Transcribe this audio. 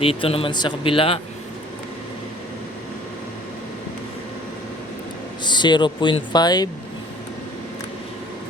Dito naman sa kabila, 0.5.